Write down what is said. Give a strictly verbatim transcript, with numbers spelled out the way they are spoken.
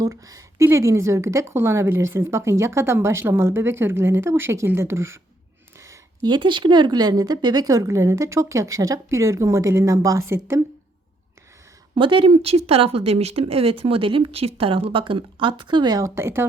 Dilediğiniz örgüde kullanabilirsiniz. Bakın yakadan başlamalı bebek örgülerine de bu şekilde durur. Yetişkin örgülerine de bebek örgülerine de çok yakışacak bir örgü modelinden bahsettim. Modelim çift taraflı demiştim. Evet, modelim çift taraflı. Bakın atkı veyahut da etek.